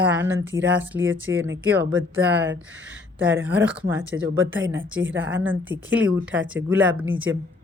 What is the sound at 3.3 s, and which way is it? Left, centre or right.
Speech, centre.